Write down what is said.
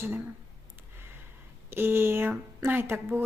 І най так буде.